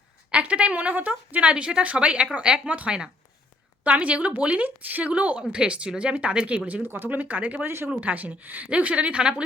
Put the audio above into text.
একটা টাইম মনে হতো যে না, বিষয়টা সবাই একমত হয় না। তো আমি যেগুলো বলিনি সেগুলো উঠে এসেছিলো যে আমি তাদেরকেই বলেছি, কিন্তু কথাগুলো আমি কাদেরকে বলেছি সেগুলো উঠে আসেনি। যাই হোক, সেটা নিয়ে থানা পুলিশ।